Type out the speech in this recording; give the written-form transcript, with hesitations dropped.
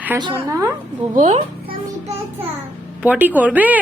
হ্যাঁ সোনা বুবু, পটি করবে?